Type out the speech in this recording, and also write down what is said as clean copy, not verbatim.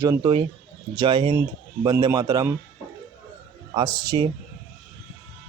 পর্যন্তই। জয় হিন্দ, বন্দে মাতরম। আসছি।